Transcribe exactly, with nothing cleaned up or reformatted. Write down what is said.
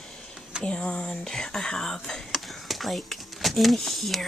And I have like in here.